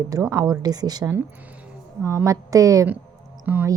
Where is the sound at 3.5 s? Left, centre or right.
Right.